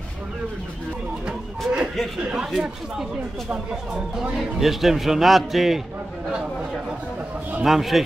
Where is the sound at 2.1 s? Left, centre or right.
Centre.